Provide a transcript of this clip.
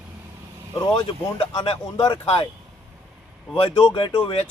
રોજ ભૂંડ અને ઉંદર ખાય, વધુ ઘટું વેચ.